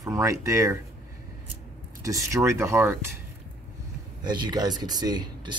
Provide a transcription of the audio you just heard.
From right there, destroyed the heart, as you guys could see.